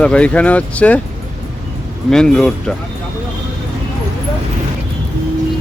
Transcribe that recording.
দেখো, এইখানে হচ্ছে মেন রোডটা।